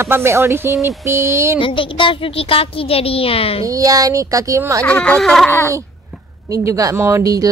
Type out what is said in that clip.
Apa beol di sini, Pin? Nanti kita harus cuci kaki jadinya. Iya, ini kaki emak jadi kotor nih. Ini juga mau di.